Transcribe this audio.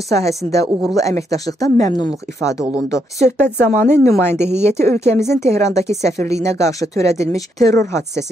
Sahəsində uğurlu əməkdaşlıqdan məmnunluq ifadə olundu. Söhbət zamanı nümayəndə heyəti ölkəmizin Tehrandakı səfirliyinə qarşı törədilmiş terror hadisəsi.